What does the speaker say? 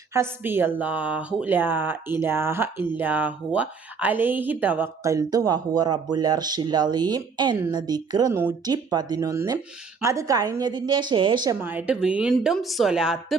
ഹസ്ബി അല്ലാഹു ലാ ഇലാഹ ഇല്ലാഹുവ അലൈഹി തവക്കൽതു വഹുവ റബ്ബുൽ അർശിൽ അലീം എന്ന ദിക്ർ 111. അത് കഴിഞ്ഞതിന്റെ ശേഷമായിട്ട് വീണ്ടും സ്വലാത്ത്.